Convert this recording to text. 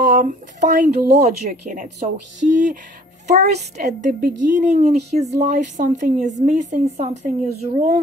find logic in it. So he first, at the beginning in his life, something is missing, something is wrong.